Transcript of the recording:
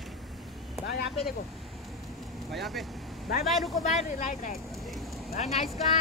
भाई यहाँ पे देखो, भाई यहाँ पे, भाई भाई रुको भाई, राइट राइट भाई, नाइस कार।